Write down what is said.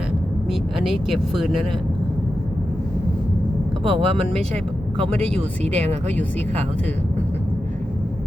มีอันนี้เก็บฟืนนะเนี่ย เขาบอกว่ามันไม่ใช่เขาไม่ได้อยู่สีแดงอะเขาอยู่สีขาวเธอ